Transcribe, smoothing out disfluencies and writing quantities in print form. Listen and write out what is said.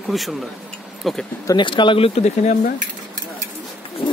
খুবই সুন্দর। ওকে, তো নেক্সট কালারগুলো একটু দেখে নিই আমরা।